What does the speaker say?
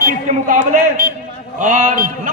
के मुकाबले और।